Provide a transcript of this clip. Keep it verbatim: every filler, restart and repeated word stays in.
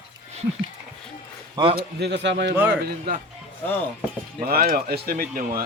Ha? Hindi kasama yung mga bininda. Oh. Mga ano, estimate nyo mga.